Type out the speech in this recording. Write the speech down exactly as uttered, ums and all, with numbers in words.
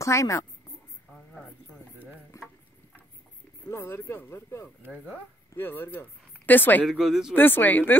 Climb out. Oh no, I just want to do that. No, let it go. Let it go. Let it go? Yeah, let it go. This way. Let it go this way. This way. This.